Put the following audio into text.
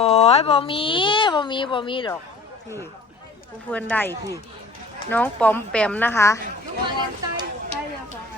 ยบ่มีบ่มีบ่มีดอกพี่ ผู้เพื่อนได้พี่ น้องปอมแปมนะคะ